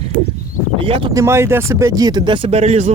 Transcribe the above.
Я тут не маю де себе діти, де себе реалізувати.